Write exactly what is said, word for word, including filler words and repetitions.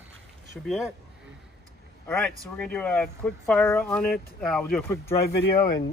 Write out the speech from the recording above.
Should be it. All right, so we're gonna do a quick fire on it. Uh, we'll do a quick drive video and